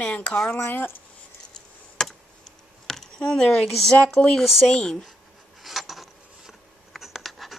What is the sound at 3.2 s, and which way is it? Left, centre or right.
Speech, centre.